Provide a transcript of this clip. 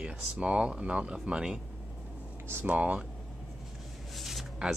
A small amount of money, small as